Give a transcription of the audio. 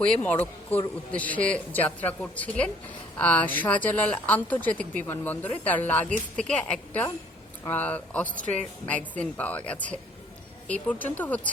হয়ে মরক্কোর উদ্দেশ্যে যাত্রা করছিলেন। শাহজালাল আন্তর্জাতিক বিমানবন্দরে তার লাগেজ থেকে একটা অস্ত্রের ম্যাগজিন পাওয়া গেছে। এই পর্যন্ত হচ্ছে।